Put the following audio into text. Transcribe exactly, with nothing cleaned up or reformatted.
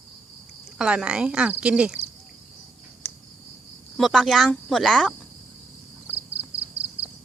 อร่อยไหมอ่ะ กินดิ หมดปากยัง หมดแล้ว